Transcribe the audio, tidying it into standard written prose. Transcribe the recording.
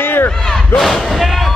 Here. Go.